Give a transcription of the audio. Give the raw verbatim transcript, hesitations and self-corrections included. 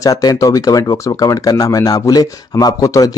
चाहते हैं तो भी कमेंट बॉक्स में कमेंट करना हमें ना भूले, हम आपको तुरंत।